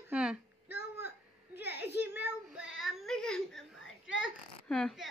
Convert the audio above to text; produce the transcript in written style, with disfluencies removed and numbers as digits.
हाँ। तो वो जैसे मैं ऊपर। हाँ।